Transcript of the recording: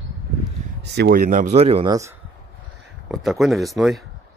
Сегодня на обзоре у нас вот такой навесной.